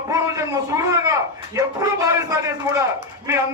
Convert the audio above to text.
పూర్వజన్మ సూర్యుడుగా ఎప్పుడు భావిస్తానేసి కూడా మీ.